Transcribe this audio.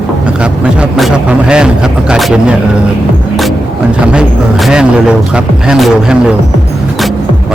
นะครับไม่ชอบความแห้งครับ อากาศเย็นเนี่ย มันทำให้แห้งเร็วๆครับ แห้งเร็วแห้งเร็ว